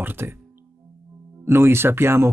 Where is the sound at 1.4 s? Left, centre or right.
Right.